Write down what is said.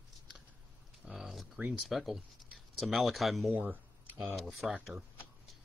Green speckle. It's a Malachi Moore refractor.